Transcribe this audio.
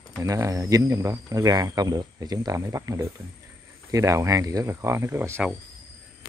Thì nó dính trong đó, nó ra không được thì chúng ta mới bắt nó được. Chứ đào hang thì rất là khó, nó rất là sâu.